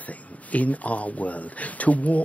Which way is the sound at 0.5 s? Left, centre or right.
Left.